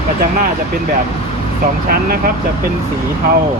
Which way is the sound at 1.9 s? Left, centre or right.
Right.